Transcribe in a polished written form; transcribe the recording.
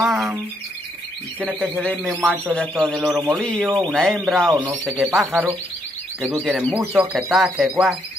Tienes que cederme un macho de estos del oro molido, una hembra o no sé qué pájaro, que tú tienes muchos, que tal, que cual.